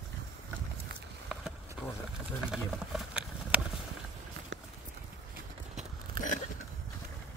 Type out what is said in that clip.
Тоже зарядим.